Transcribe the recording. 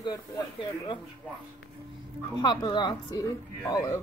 Good for that camera. Paparazzi all over.